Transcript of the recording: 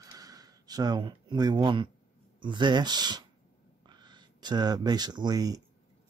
So we want this to basically